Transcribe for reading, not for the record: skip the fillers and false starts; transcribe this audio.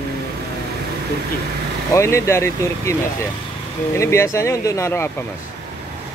Turki. Oh, ini dari Turki, Mas ya. Ini biasanya untuk naruh apa, Mas?